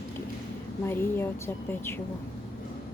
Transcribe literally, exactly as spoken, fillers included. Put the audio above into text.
Марія, оце печиво.